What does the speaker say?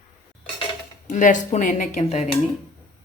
1-2 spoon ಎಣ್ಣೆ ಹಾಕ್ಯಂತ ಇದ್ದೀನಿ.